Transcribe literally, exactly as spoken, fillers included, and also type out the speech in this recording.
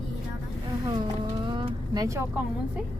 โอ้โห ไหนโชว์กล่องมันสิ